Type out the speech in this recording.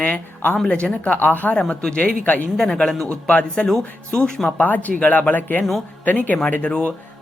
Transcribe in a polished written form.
ಆಮ್ಲಜನಕ, ಆಹಾರ ಮತ್ತು ಜೈವಿಕ ಇಂಧನಗಳನ್ನು ಉತ್ಪಾದಿಸಲು ಸೂಕ್ಷ್ಮ ಪಾಚಿಗಳ ಬಳಕೆಯನ್ನು ತನಿಖೆ ಮಾಡಿದರು.